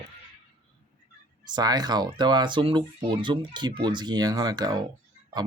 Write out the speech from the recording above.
สายเข้า แต่ว่าซุมลูกปูน ซุมขี้ปูนขี้หยังเฮานั่นก็เอา